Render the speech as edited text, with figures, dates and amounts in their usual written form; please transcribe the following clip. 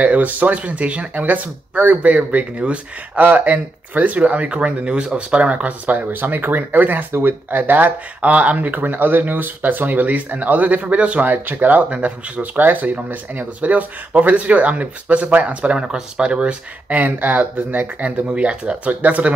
It was Sony's presentation, and we got some very, very big news. And for this video, I'm going to be covering the news of Spider-Man Across the Spider-Verse. So I'm going to be covering everything that has to do with that. I'm going to be covering other news that Sony released and other different videos. So when I check that out, then definitely subscribe so you don't miss any of those videos. But for this video, I'm going to specify on Spider-Man Across the Spider-Verse and the next and the movie after that. So that's what I'm